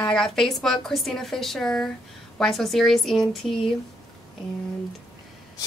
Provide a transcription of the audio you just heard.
I got Facebook, Christina Fisher, Why So Serious ENT, and.